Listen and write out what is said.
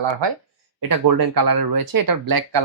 হয়, এটা গোল্ডেন কালারের রয়েছে, এটার ব্ল্যাক কালার।